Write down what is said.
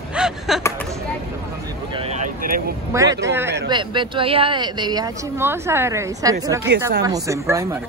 Porque hay tres, cuatro bomberos. Bueno, entonces ve tú allá de vieja chismosa a revisar qué es lo que está pasando. Pues aquí estamos en Primark.